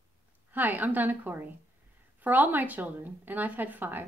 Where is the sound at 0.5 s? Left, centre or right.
Right.